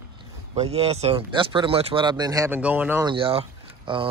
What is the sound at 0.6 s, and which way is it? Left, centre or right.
A man's voice, centre.